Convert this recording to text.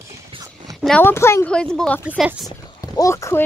Now we're playing Poison Ball after Seth's awkward.